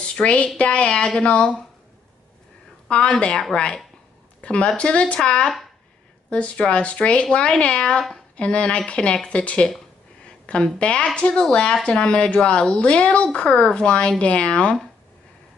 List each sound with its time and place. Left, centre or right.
0.0 s a sound: left
0.6 s speech: left
2.9 s speech: left